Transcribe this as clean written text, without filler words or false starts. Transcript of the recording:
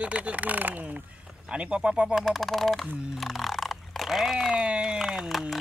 อันนี้ป๊อปป๊อปป๊อปป๊อปป๊อปป๊อป เป็น